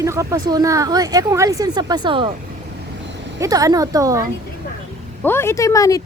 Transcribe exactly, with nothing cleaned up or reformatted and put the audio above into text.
Nakapaso na. Oy, eh kung alisin sa paso. Ito ano to? Oh, ito yung money.